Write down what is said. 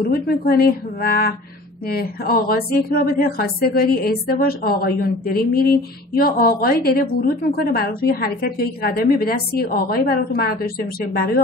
ورود می‌کنه و آغاز یک رابطه، خواستگاری، ازدواج. آقایون داره می‌رین یا آقایی داره ورود می‌کنه براتون، یه حرکت یا یک قدمی به دست یک آقایی براتون برداشته می‌شه. برای.